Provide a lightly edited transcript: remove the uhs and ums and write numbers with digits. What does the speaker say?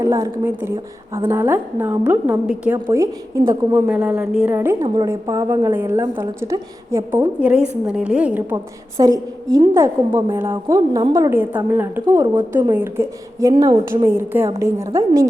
எல்லாருக்குமே தெரியும். அதனால் நாமளும் நம்பிக்கையாக போய் இந்த கும்பமேளாவில் நீராடி நம்மளுடைய பாவங்களை எல்லாம் தொலைச்சிட்டு எப்பவும் இறை சிந்தனையிலேயே இருப்போம். சரி, இந்த கும்பமேளாவுக்கும் நம்மளுடைய தமிழ்நாட்டுக்கும் ஒரு ஒத்துமை இருக்குது. என்ன ஒற்றுமை இருக்குது அப்படிங்கிறத நீங்கள்.